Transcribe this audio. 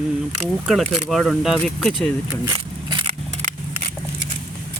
പൂക്കളൊക്കെ ഒരുപാട് ഉണ്ടാവുകയൊക്കെ ചെയ്തിട്ടുണ്ട്.